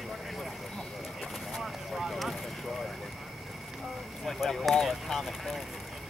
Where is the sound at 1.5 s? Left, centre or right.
Centre.